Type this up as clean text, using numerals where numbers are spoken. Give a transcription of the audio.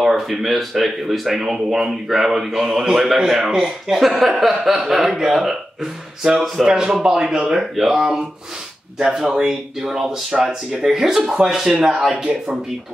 Or if you miss, heck, at least hang on to one of them, you grab it, you go on your way back down. There we go. So, professional bodybuilder. Yep. Definitely doing all the strides to get there. Here's a question that I get from people.